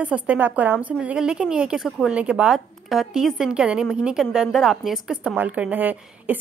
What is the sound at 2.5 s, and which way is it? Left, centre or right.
A woman's voice, centre.